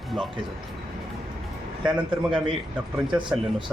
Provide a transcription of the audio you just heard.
Blockage होतं. त्यानंतर मग आम्ही डॉक्टरांच्याच सल्ल्यानुसार.